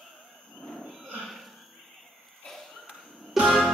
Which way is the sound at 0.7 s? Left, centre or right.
Centre.